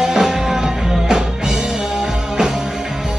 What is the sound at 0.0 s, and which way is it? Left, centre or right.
Music, centre.